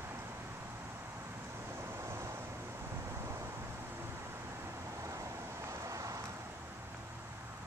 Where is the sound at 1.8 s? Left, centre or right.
Right.